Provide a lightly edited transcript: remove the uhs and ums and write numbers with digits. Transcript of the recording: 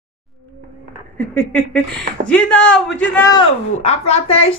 De novo, de novo. A plateia.